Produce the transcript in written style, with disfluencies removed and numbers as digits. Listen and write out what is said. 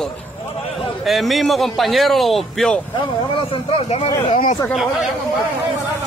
El mismo compañero lo golpeó. Dame la central, vamos a sacarlo.